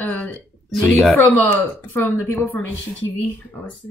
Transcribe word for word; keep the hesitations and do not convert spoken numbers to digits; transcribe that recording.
Uh, so you got from uh from the people from H G T V.